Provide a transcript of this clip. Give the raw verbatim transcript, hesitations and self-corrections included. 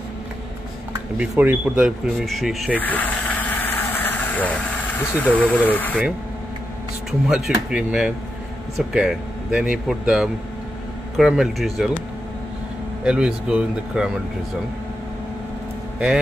And before you put the whipped cream, you shake it. Wow, this is the regular whipped cream. It's too much whipped cream, man. It's okay. Then he put the caramel drizzle. Always go in the caramel drizzle. And